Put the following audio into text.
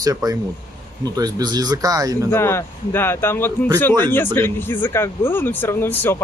Все поймут. Ну, то есть без языка именно. Да, вот. Да, там вот все на нескольких языках было, но все равно все.